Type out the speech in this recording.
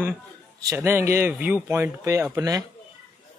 चलेंगे view point पे अपने।